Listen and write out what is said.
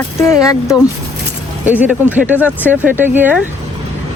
একদম এই যেরকম ফেটে যাচ্ছে, ফেটে গিয়ে।